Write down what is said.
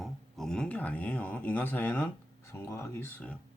없는 게 아니에요. 인간 사회는 선과 악이 있어요.